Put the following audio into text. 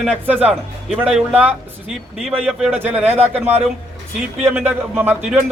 Nexus ആണ്. ഇവിടെയുള്ള DYFIയുടെ ചില നേതാക്കന്മാരും CPMന്റെ തിരുവനന്തപുരം.